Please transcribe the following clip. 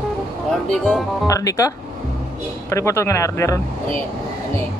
RD ko. RD ka? Pareporton ka na RD ron. Ani, ani.